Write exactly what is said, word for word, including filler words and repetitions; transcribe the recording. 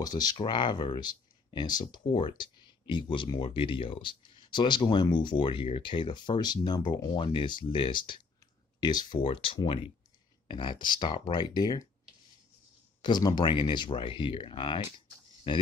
Subscribers and support equals more videos. So let's go ahead and move forward here. Okay, the first number on this list is four twenty. And I have to stop right there because I'm bringing this right here. All right. Now